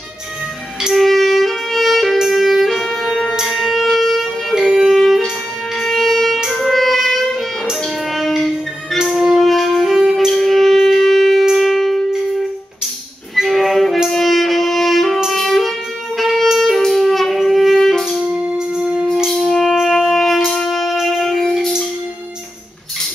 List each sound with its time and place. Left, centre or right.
0.8 s music: centre
3.9 s wind instrument: centre
4.8 s music: centre
13.4 s music: centre
14.0 s wind instrument: centre
15.3 s music: centre
16.2 s saxophone: centre
16.5 s music: centre
18.8 s music: centre
19.3 s wind instrument: centre